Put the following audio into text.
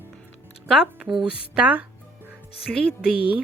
Капуста, сліди.